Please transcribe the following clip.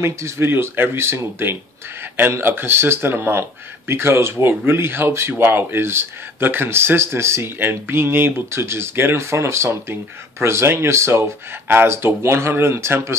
Make these videos every single day and a consistent amount, because what really helps you out is the consistency and being able to just get in front of something, present yourself as the 110%